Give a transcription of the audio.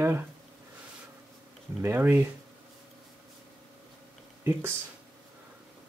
Mary X.